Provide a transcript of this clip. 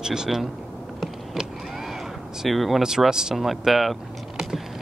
Too soon. See, when it's resting like that,